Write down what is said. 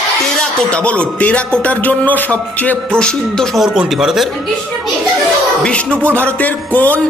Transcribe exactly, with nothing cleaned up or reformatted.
Terracotta, বলো, টেরাকোটার জন্য সবচেয়ে প্রসিদ্ধ শহর কোনটি ভারতের? বিষ্ণুপুর। ভারতের কোন